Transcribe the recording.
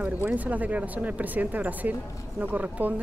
Vergüenza las declaraciones del presidente de Brasil, no corresponden.